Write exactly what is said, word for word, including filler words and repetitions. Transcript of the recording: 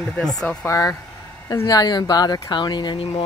This so far. Does not even bother counting anymore.